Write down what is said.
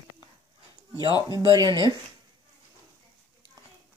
Ja, vi börjar nu.